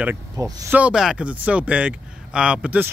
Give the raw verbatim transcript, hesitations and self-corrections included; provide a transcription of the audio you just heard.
Gotta pull so back 'cause it's so big. Uh, but this